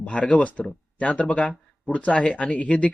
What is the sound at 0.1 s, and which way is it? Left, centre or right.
Speech, left.